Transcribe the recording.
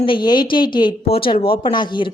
இந்த 888 portal open ஆகி.